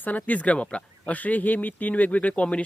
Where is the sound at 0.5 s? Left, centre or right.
Left.